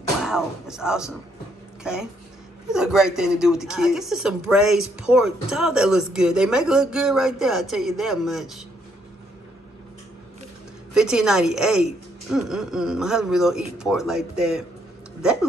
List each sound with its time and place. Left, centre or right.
0.2 s speech: centre
11.0 s speech: centre